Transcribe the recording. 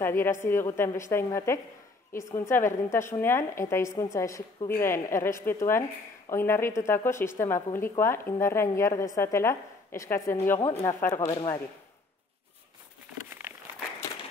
Adierazi diguten beste hainbatek, hizkuntza berdintasunean eta hizkuntza eskubideen errespetuan oinarritutako sistema publikoa indarrean jar dezatela eskatzen diogu Nafar Gobernuari.